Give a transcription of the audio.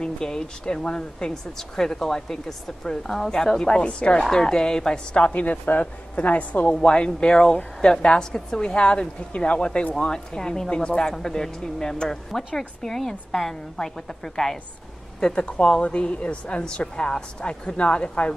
Engaged, and one of the things that's critical, I think, is the fruit. Oh, so people start their day by stopping at the nice little wine barrel baskets that we have and picking out what they want, taking things back for their team member. What's your experience been like with the FruitGuys? That the quality is unsurpassed. I could not, if I